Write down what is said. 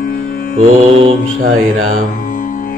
Om Sairam.